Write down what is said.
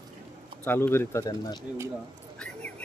चालू करीता तेन्ना.